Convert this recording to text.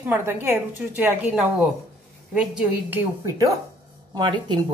ಮಾಡ್ದಂಗೆ ರುಚಿ ರುಚಿಯಾಗಿ ನಾವು ವೆಜ್ ಇಡ್ಲಿ ಉಪ್ಪಿಟ್ಟು ಮಾಡಿ ತಿನ್ಬೋದು.